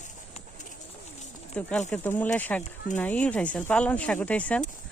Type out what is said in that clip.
তো কালকে তো মূলের শাক না ই উঠাইছেন, পালং শাক উঠাইছেন।